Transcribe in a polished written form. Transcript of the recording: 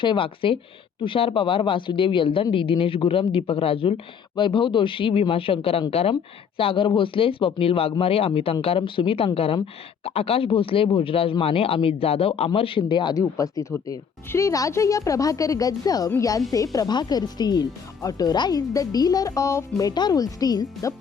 Wakse, Tushar Pawar, Vasudev Yeldandi, Dinesh Guram, Deepak Rajul, Vaibhav Doshi, Bhimashankar Ankaram, Sagar Bhosale, Swapnil Waghmare, Amit Ankaram, Sumit Ankaram, Akash Bhosale, Bhojraj Mane, Amit Jadhav, Amar Shinde आदी उपस्थित होते. श्री राजय्या प्रभाकर गज्जम यांचे Prabhakar steel, authorise the dealer of Metaroll steel, the.